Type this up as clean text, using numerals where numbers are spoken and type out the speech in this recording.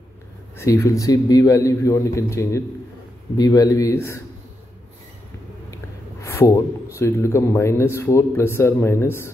See, if you'll see B value, if you want you can change it. B value is 4, so it will become minus 4 plus or minus.